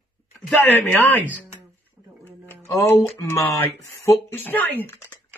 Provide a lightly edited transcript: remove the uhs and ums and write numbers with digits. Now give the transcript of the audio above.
That hurt my eyes. No, I don't want to know. Oh my fuck. It's not in...